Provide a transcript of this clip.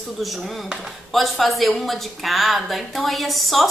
Tudo junto, pode fazer uma de cada, então aí é só